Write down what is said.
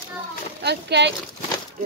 Ok.